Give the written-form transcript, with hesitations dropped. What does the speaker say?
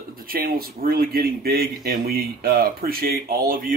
The channel's really getting big, and we appreciate all of you.